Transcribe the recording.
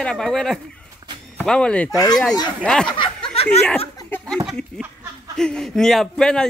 Para afuera. Vámonos, todavía hay. Ni apenas.